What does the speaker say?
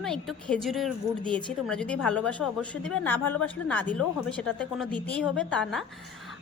একটু খেজুরের গুড় দিয়েছি। তোমরা যদি ভালোবাসো অবশ্যই দিবে, না ভালোবাসলে না দিলেও হবে, সেটাতে কোনো দিতেই হবে তা না।